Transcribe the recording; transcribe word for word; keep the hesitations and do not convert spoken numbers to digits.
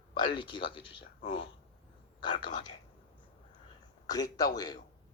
빨리 기각해 주자. 어. 깔끔하게. 그랬다고 해요.